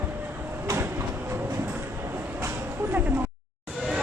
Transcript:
พูดอะไรกันเนาะ